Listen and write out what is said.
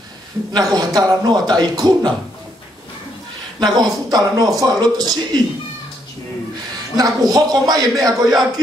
Na ko hatala noa ta ikuna. Na ko hafutala noa whaloto si. Na ku hoko mai e mea ko ia ki.